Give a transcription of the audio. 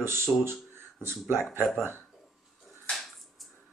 Of salt and some black pepper.